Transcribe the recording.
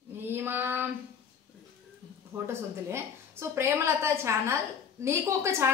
ఈమా photos వద్దులే. So Premalatha channel, నీకు ఒక ఛానల్.